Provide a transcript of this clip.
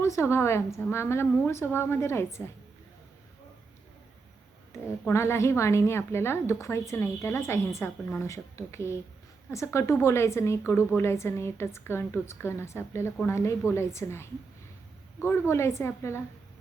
स्वभाव आहे आमचा, मग आम्हाला मूळ स्वभावामध्ये राहायचं आहे. तर कोणालाही वाणीने आपल्याला दुखवायचं नाही, त्यालाच अहिंसा आपण म्हणू शकतो. की असं कटू बोलायचं नाही, कडू बोलायचं नाही, टचकन टुचकन असं आपल्याला कोणालाही बोलायचं नाही, गोड बोलायचं आहे आपल्याला.